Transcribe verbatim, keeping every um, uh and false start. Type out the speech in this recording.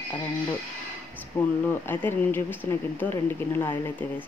రెండు స్పూన్లు అయితే నేను చూపిస్తున్న గిన్నెతో రెండు గిన్నెలు ఆయిల్ అయితే వేసాను.